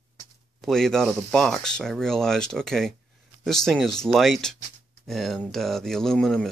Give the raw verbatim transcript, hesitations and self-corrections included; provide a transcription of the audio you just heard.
lathe out of the box, I realized, okay, this thing is light and uh, the aluminum is